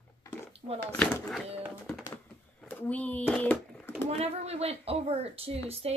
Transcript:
What else did we do? Whenever we went over to stay